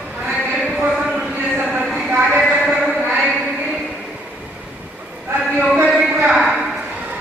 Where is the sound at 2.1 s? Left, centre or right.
Right.